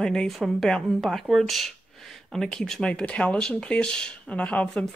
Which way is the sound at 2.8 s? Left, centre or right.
Left.